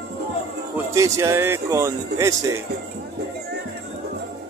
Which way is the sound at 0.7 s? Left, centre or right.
Centre.